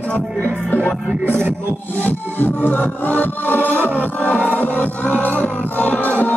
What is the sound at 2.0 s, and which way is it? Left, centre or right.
Music, left.